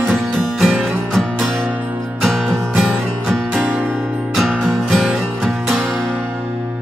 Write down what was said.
(no speech)